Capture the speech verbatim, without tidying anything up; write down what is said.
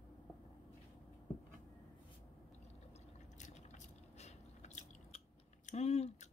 음.